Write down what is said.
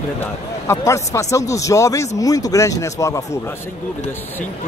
A participação dos jovens muito grande na Expoágua Afubra. Sem dúvida, sim.